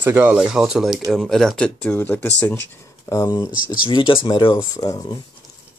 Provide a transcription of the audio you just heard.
Figure out like how to like adapt it to like the Cinch. It's really just a matter of